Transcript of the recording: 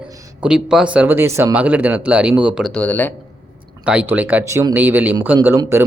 குறிப்பாக சர்வதேச மகளிர் தினத்தில் அறிமுகப்படுத்துவதில் தாய் தொலைக்காட்சியும் நெய்வேலி முகங்களும் பெரும்.